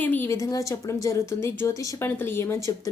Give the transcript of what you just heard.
మేము ఈ విధంగా చెప్పడం జరుగుతుంది. జ్యోతిష పండితులు ఏమని చెప్తున్నారు?